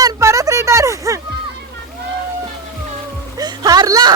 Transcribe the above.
परत रिटर्न. हारला.